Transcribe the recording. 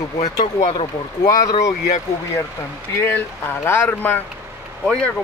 Supuesto 4x4, guía cubierta en piel, alarma. Oiga,